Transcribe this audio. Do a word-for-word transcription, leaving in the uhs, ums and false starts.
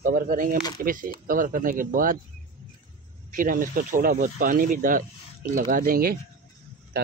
Cover करेंगे मिट्टी से। कवर करने के बाद फिर हम इसको थोड़ा बहुत पानी भी लगा देंगे।